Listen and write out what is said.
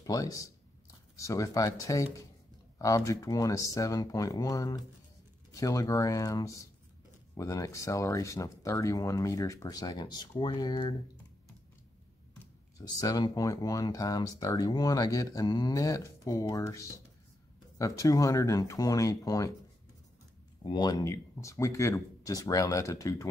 Place. So if I take object 1 is 7.1 kilograms with an acceleration of 31 meters per second squared. So 7.1 times 31, I get a net force of 220.1 newtons. We could just round that to 220.